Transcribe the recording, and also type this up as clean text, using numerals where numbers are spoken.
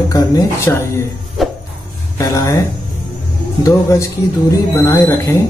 करने चाहिए। पहला है, 2 गज की दूरी बनाए रखें।